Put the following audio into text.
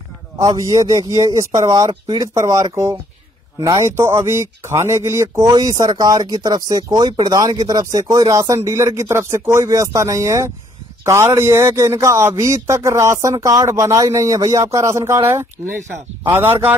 अब ये देखिए, इस परिवार, पीड़ित परिवार को ना ही तो अभी खाने के लिए कोई सरकार की तरफ से, कोई प्रधान की तरफ से, कोई राशन डीलर की तरफ से कोई व्यवस्था नहीं है। कारण यह है कि इनका अभी तक राशन कार्ड बना ही नहीं है। भैया, आपका राशन कार्ड है? नहीं साहब। आधार कार्ड?